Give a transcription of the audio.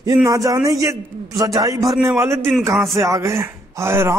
ये ना जाने ये रजाई भरने वाले दिन कहाँ से आ गए। हाय राम।